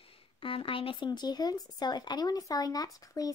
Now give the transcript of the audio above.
I'm missing Jihoon's, so if anyone is selling that, please